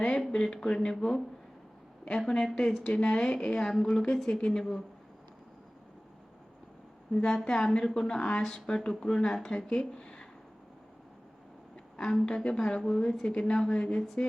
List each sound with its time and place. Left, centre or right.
0.0 s a woman's voice: centre
2.0 s a woman's voice: centre
7.1 s a woman's voice: centre
11.9 s a woman's voice: centre